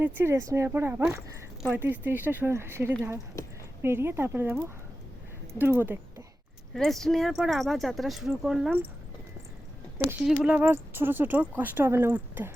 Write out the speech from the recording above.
নিচ্ছি, রেস্ট নেওয়ার পর আবার 35-30টা সিঁড়ি পেরিয়ে তারপরে যাব দুর্গ দেখতে। রেস্ট নেওয়ার পর আবার যাত্রা শুরু করলাম। এই সিঁড়িগুলো আবার ছোটো ছোটো, কষ্ট হবে না উঠতে।